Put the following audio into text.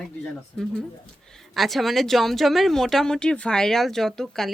আচ্ছা, মানে জমজমের মোটামুটি ভাইরাল যত।